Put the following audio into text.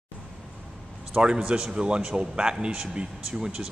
Starting position for the lunge hold, back knee should be 2 inches